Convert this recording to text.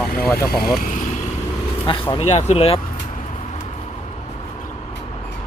นึกว่าเจ้าของรถ อ่ะขออนุญาตขึ้นเลยครับ